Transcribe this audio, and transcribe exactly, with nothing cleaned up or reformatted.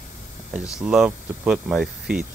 I just love to put my feet.